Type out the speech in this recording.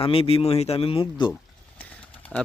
আমি বিমোহিত, আমি মুগ্ধ।